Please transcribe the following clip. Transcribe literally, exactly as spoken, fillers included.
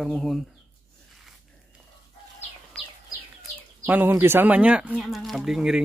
Muhun. Manuhun pisan mah nya. Nya, mangga. Abdi ngiring.